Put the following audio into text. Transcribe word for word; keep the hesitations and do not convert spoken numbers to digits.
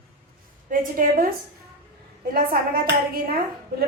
Vegetables, ఇలా సన్నగా తరిగిన ఉల్లి.